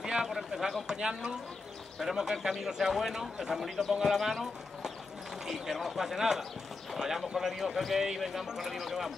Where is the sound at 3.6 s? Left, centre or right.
Centre.